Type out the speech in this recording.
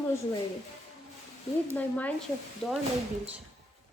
Можливі. Від найменших до найбільших.